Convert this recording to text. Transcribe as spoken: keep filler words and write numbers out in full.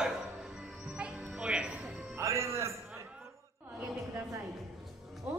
はい、オーケー。ありがとうございます。上げてください。